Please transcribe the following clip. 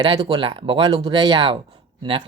ได้ทุกคนละบอกว่าลงทุนระยะยาวนะ